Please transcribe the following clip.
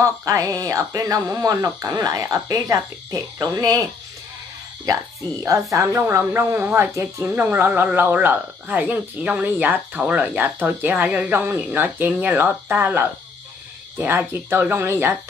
Cái ở bên nó muốn muốn nó cắn lại ở bên ra bị phê trong nè dạ gì ở sam lông lòng lông hoa chế chim lông lo lo lo lợ hay những chỉ trong đi giá thầu là giá thầu chế hai rong thì nó chế nhà lo ta lợ chế hai chỉ tàu rong đi giá.